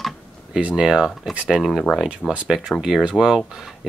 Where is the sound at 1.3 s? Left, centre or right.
Centre.